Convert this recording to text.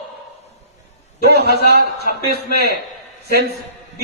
2026 में।